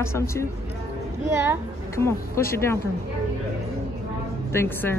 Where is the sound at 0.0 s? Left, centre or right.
Centre.